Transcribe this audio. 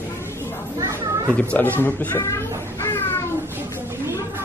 Hier gibt's alles Mögliche.